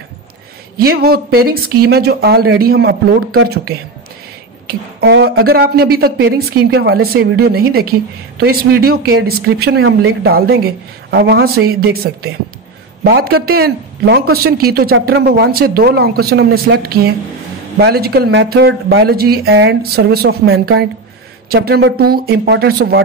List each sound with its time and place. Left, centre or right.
0.7 s speech: right